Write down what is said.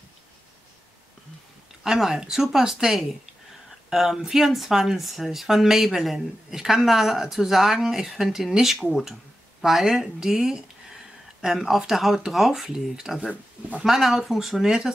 Einmal Superstay 24 von Maybelline. Ich kann dazu sagen, ich finde die nicht gut, weil die auf der Haut drauf liegt. Also auf meiner Haut funktioniert es.